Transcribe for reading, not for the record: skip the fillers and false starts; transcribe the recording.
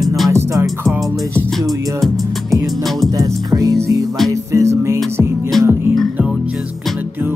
You know I start college too, yeah. And you know that's crazy. Life is amazing, yeah. And you know just gonna do.